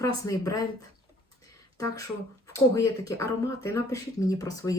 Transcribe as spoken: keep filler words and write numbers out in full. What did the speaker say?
Прекрасний бренд. Так що, в кого є такі аромати, напишіть мені про свої.